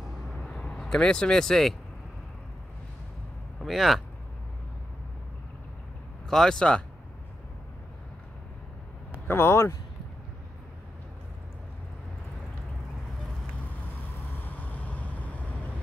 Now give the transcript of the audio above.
Come here, Semisi. Come here. Closer. Come on.